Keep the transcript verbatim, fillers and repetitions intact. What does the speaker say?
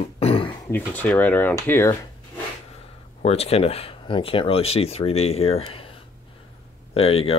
You can see right around here where it's kind of, I can't really see three D here. There you go.